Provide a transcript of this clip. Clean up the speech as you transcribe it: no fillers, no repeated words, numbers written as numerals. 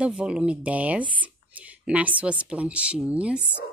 Volume 10 nas suas plantinhas.